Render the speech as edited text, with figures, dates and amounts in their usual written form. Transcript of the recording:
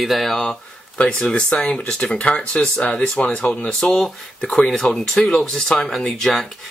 They are basically the same, but just different characters. This one is holding a saw, the Queen is holding two logs this time, and the Jack